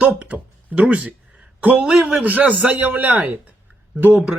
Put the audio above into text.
Тобто, друзі, коли ви вже заявляєте, добре.